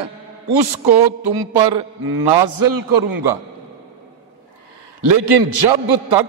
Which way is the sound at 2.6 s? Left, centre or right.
Right.